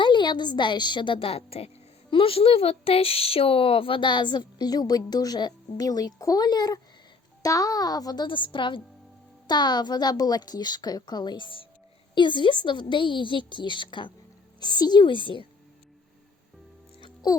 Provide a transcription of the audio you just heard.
Далі я не знаю, що додати. Можливо, те, що вона любить дуже білий колір, та вона насправді вона була кішкою колись. І, звісно, в неї є кішка Сьюзі.